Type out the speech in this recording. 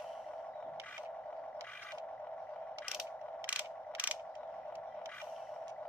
(no speech)